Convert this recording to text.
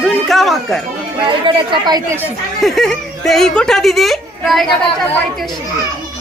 झुणका भाकर. रायगडाच्या पायथ्याशी. तेही कुठं दीदी? रायगडाच्या पायथ्याशी.